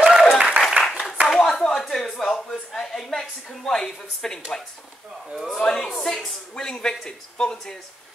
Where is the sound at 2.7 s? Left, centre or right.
Centre.